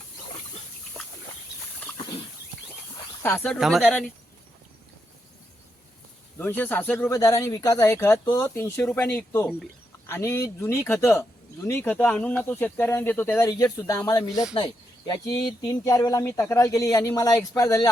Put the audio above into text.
66 रुपये दराने, 266 रुपये दराने विकास आहे खत, तो 300 रुपयांनी विकतो. आणि जुनी खतं आणून ना तो शेतकऱ्यांना देतो, त्याचा रिझल्ट सुद्धा आम्हाला मिळत नाही. याची 3-4 वेळा मी तक्रार केली, यांनी मला एक्सपायर झालेला.